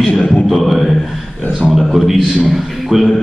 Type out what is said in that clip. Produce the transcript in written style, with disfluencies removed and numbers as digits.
Appunto, sono d'accordissimo. Quello che